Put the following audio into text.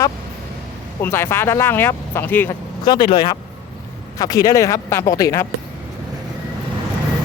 ครับ ปุ่มสายฟ้าด้านล่างนี้ครับสองทีเครื่องติดเลยครับ ขับขี่ได้เลยครับ ตามปกตินะครับ